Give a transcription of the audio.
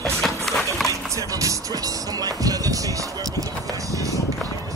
Terrorist threats. I'm like Leatherface wearing the flesh.